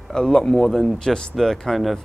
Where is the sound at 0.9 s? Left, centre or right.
Centre.